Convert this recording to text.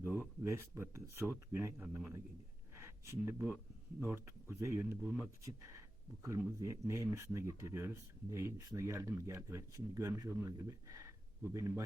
Doğu, West batı, South güney anlamına geliyor. Şimdi bu North kuzey yönünü bulmak için bu kırmızıyı neyin üstüne getiriyoruz? Neyin üstüne geldi mi? Geldi. Evet. Şimdi görmüş olduğunuz gibi bu benim.